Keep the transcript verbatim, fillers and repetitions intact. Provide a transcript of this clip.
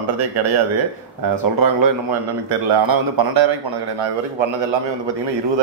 பண்ணுறதே கிடையாது. சொல்கிறாங்களோ என்னமோ என்னன்னு தெரியல. ஆனால் வந்து பன்னெண்டாயிரம் ரூபாய்க்கு பண்ணது கிடையாது. நான் இது வரைக்கும் பண்ணது எல்லாமே வந்து பார்த்தீங்கன்னா இருபதாயிரம்.